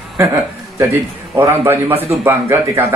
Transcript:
Jadi orang Banyumas itu bangga dikatakan